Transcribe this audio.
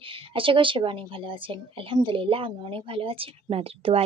আশা করি সবাই অনেক ভালো আছেন। আলহামদুলিল্লাহ, আমি অনেক ভালো আছি আপনাদের দোয়ায়।